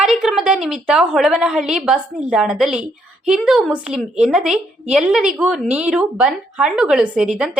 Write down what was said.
ಕಾರ್ಯಕ್ರಮದ ನಿಮಿತ್ತ ಹೊಳವನಹಳ್ಳಿ ಬಸ್ ನಿಲ್ದಾಣದಲ್ಲಿ ಹಿಂದೂ ಮುಸ್ಲಿಂ ಎನ್ನದೇ ಎಲ್ಲರಿಗೂ ನೀರು, ಬನ್, ಹಣ್ಣುಗಳು ಸೇರಿದಂತೆ.